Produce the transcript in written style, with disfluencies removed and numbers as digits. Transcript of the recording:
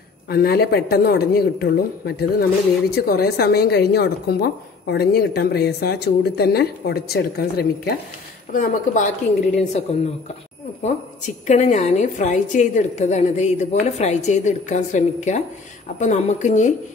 എന്നാലേ പെട്ടെന്ന് ഉടഞ്ഞ് കിട്ടുള്ളൂ. മറ്റത് നമ്മൾ വേവിച്ച് കുറേ സമയം കഴിഞ്ഞ് ഉടക്കുമ്പോൾ ഉടഞ്ഞ് കിട്ടാൻ പ്രയാസം. ആ ചൂട് തന്നെ ഉടച്ചെടുക്കാൻ ശ്രമിക്കുക. അപ്പോൾ നമുക്ക് ബാക്കി ഇൻഗ്രീഡിയൻസ് ഒക്കെ ഒന്ന് നോക്കാം. അപ്പോൾ ചിക്കണ് ഞാൻ ഫ്രൈ ചെയ്തെടുത്തതാണിത്. ഇതുപോലെ ഫ്രൈ ചെയ്തെടുക്കാൻ ശ്രമിക്കുക. അപ്പോൾ നമുക്കിനി